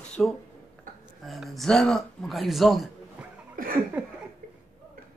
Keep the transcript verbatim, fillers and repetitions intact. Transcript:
Kështu, e në zemër, më ka ik zoni.